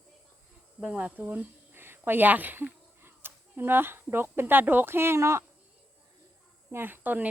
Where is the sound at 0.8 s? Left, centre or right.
Centre; by 5.4 s right.